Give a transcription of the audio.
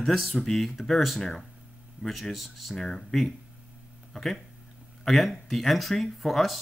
This would be the bearish scenario, which is scenario B. Okay? Again, the entry for us